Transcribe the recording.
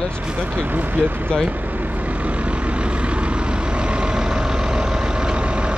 Leczki takie głupie tutaj.